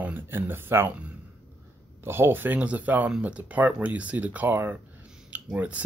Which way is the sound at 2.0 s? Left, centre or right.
Right.